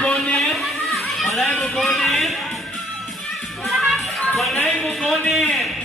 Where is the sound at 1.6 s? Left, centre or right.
Centre.